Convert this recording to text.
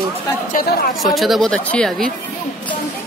स्वच्छता बहुत अच्छी है आगे।